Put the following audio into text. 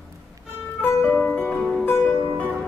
(no speech)